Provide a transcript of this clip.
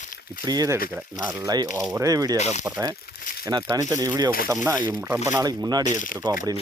இப்படியே தான் எடுக்கிறேன். நான் ஒரே வீடியோ தான் போடுறேன். ஏன்னா தனித்தனி வீடியோ போட்டோம்னா ரொம்ப நாளைக்கு முன்னாடி எடுத்திருக்கோம் அப்படின்னு.